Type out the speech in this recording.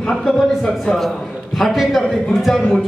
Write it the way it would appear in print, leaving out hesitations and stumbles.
फाट्न पनि सक्छ, फाटेका ती दुई चार मुटु।